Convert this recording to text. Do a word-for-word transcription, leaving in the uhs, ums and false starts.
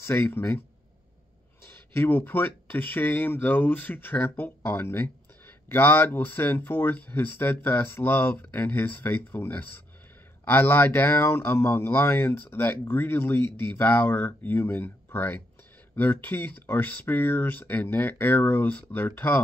Save me. He will put to shame those who trample on me. God will send forth his steadfast love and his faithfulness. I lie down among lions that greedily devour human prey. Their teeth are spears and their arrows, their tongue.